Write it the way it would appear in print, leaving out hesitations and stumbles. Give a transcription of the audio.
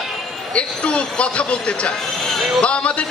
একটু কথা বলতে চাই বা আমাদের।